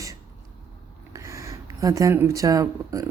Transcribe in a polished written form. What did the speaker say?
Zaten bıçağı.